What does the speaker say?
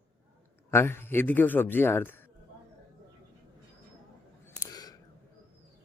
আর এদিকেও সবজি। আর।